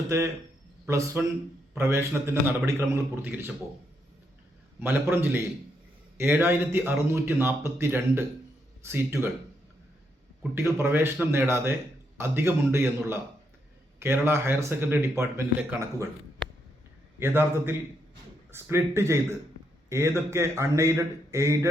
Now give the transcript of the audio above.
+1 പ്രവേശനത്തിന്റെ നടപടിക്രമങ്ങൾ പൂർത്തീകരിച്ചപ്പോൾ മലപ്പുറം ജില്ലയിൽ 7642 സീറ്റുകൾ കുട്ടികൾ പ്രവേശനം നേടാതെ അധികമുണ്ട് എന്നുള്ള കേരള ഹയർ സെക്കൻഡറി ഡിപ്പാർട്ട്മെൻറ്റിന്റെ കണക്കുകൾ യഥാർത്ഥത്തിൽ സ്പ്ലിറ്റ് ചെയ്ത് ഏതൊക്കെ അൺഎയ്ഡഡ്, എയ്ഡഡ്.